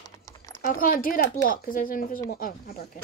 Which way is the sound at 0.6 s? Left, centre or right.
Left.